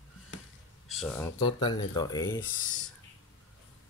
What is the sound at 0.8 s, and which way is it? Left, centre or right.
Speech, centre.